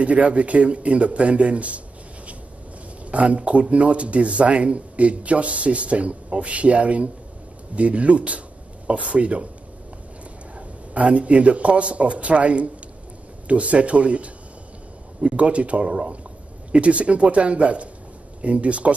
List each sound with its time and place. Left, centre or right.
0.0 s speech: right
3.1 s speech: right
10.9 s speech: right